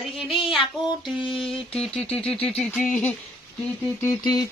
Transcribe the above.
Hari ini aku di.